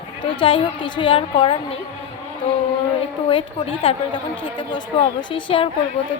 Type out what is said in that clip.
তো যাই হোক, কিছুই আর করার নেই। তো একটু ওয়েট করি, তারপরে যখন খেতে বসবো অবশ্যই শেয়ার করবো। তো।